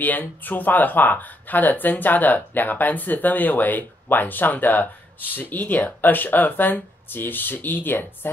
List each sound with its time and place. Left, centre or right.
0.0 s speech: left